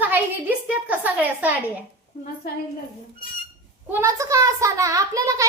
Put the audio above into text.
आहे हे दिसतात का सगळ्या साड्या? कुणाचं आहे लग्न? कोणाचं का असाना, आपल्याला काय.